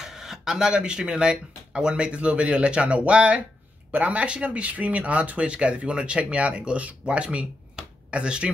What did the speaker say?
I'm not gonna be streaming tonight. I want to make this little video to let y'all know why. But I'm actually gonna be streaming on Twitch, guys. If you want to check me out and go watch me as a streamer.